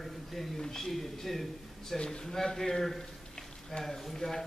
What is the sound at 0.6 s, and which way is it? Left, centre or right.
A man's voice, centre.